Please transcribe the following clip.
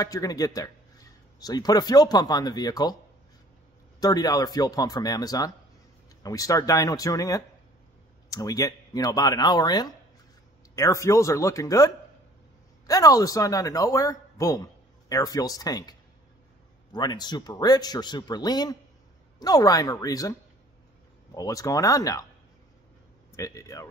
You're going to get there. So you put a fuel pump on the vehicle, $30 fuel pump from Amazon, and we start dyno tuning it, and we get, you know, about an hour in, air fuels are looking good. Then all of a sudden, out of nowhere, boom, air fuels tank. Running super rich or super lean, no rhyme or reason. Well, what's going on now?